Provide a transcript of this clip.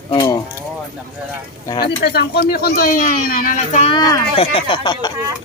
อ๋อ นะครับ อันนี้ไปสามคนมีคนตัวใหญ่ๆนะนั่นแหละจ้า